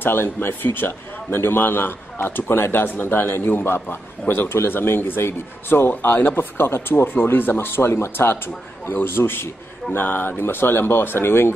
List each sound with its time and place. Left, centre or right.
0.0 s a man's voice: left